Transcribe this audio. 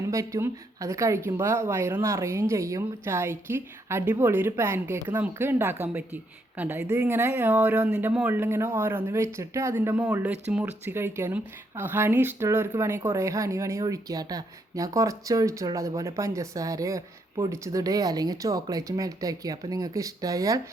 പറ്റും. അത് കഴിക്കുമ്പോൾ വയറ് നിറയുകയും ചെയ്യും. ചായക്ക് അടിപൊളി ഒരു പാൻ കേക്ക് നമുക്ക് ഉണ്ടാക്കാൻ പറ്റി. കണ്ട, ഇത് ഇങ്ങനെ ഓരോന്നിന്റെ മുകളിൽ ഇങ്ങനെ ഓരോന്ന് വെച്ചിട്ട് അതിന്റെ മുകളിൽ വെച്ച് മുറിച്ച് കഴിക്കാനും, ഹണി ഇഷ്ടമുള്ളവർക്ക് വേണമെങ്കിൽ കുറേ ഹണി വേണമെങ്കിൽ ഒഴിക്കുക കേട്ടോ. ഞാൻ കുറച്ച് ഒഴിച്ചുള്ളൂ. അതുപോലെ പഞ്ചസാര പൊടിച്ചതിടുക അല്ലെങ്കിൽ ചോക്ലേറ്റ് മെൽറ്റാക്കി. അപ്പോൾ നിങ്ങൾക്ക് ഇഷ്ടമായാൽ.